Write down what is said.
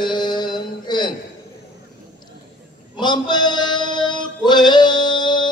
Mambe kwe.